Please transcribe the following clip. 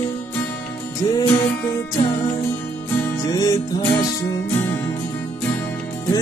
যেতে চাই যেথা শুনি।